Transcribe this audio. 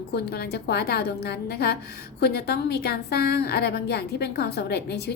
คุณกำลังจะคว้าดาวดวงนั้นนะคะ คุณจะต้องมีการสร้างอะไรบางอย่างที่เป็นความสำเร็จในชีวิต